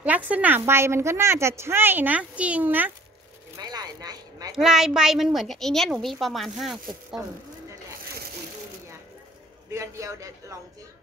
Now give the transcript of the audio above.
ลักษณะใบมันก็น่าจะใช่นะ จริงนะ เห็นไหมล่ะเห็นไหมเห็นไหม ลายใบมันเหมือนกันไอเนี้ยหนูมีประมาณ50ต้น นั่นแหละให้ปุ๋ยยูเรีย เดือนเดียวเดี๋ยวลองสิ